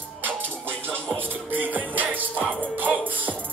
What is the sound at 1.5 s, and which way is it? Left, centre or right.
Music, right.